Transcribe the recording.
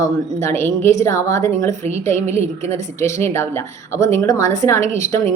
എന്താണ് എൻഗേജ്ഡ് ആവാതെ നിങ്ങൾ ഫ്രീ ടൈമിൽ ഇരിക്കുന്ന ഒരു സിറ്റുവേഷനേ ഉണ്ടാവില്ല. അപ്പോൾ നിങ്ങളുടെ മനസ്സിനാണെങ്കിൽ ഇഷ്ടം.